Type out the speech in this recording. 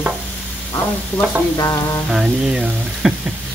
아, 고맙습니다. 아니에요.